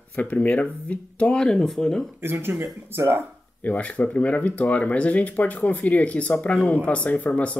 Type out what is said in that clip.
Foi a primeira vitória, não foi, não? Eles não tinham ganho. Será? Eu acho que foi a primeira vitória, mas a gente pode conferir aqui só para não passar informação.